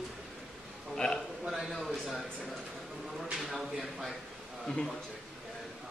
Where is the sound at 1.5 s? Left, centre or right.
Centre.